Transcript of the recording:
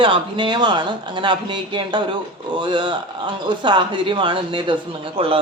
അഭിനയമാണ്. അങ്ങനെ അഭിനയിക്കേണ്ട ഒരു സാഹചര്യമാണ് ഇന്നേ ദിവസം നിങ്ങൾക്കുള്ളത്.